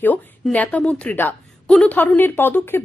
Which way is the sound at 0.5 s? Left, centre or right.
Left.